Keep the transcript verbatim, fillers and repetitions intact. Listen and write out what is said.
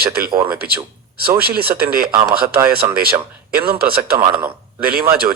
ഓർമ്മിപ്പിച്ചു. സോഷ്യലിസത്തിന്റെ ആ മഹത്തായ സന്ദേശം എന്നും പ്രസക്തമാണെന്നും ദലീമ ജോജോ.